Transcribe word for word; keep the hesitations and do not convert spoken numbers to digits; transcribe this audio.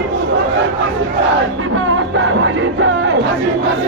দীপু হত্যার ফাঁসি চাই।